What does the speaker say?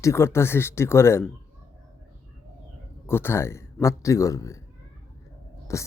সৃষ্টিকর্তা সৃষ্টি করেন কোথায়? মাতৃগর্ভে। তো।